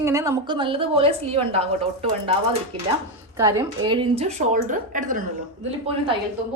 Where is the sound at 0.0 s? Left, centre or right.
Centre.